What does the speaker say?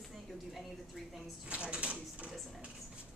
You'll do any of the three things to try to reduce the dissonance.